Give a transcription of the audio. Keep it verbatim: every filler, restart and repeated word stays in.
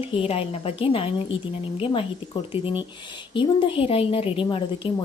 Hair ಆಯಿಲ್ನ ಬಗ್ಗೆ ನಾನು ಈ ದಿನ ನಿಮಗೆ ಮಾಹಿತಿ ಕೊಡ್ತಿದ್ದೀನಿ. ಈ ಒಂದು ಹೇರ್ ಆಯಿಲ್ನ ರೆಡಿ ಮಾಡೋದಕ್ಕೆ.